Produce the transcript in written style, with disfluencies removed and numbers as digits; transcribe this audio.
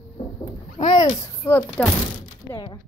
It is flipped up there.